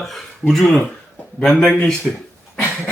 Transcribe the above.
Ucunu. Benden geçti.